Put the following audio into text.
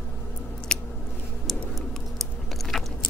(no speech)